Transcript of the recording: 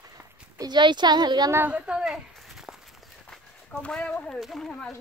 Y yo y Chan el ganado. ¿Cómo era vos? ¿Cómo se llama?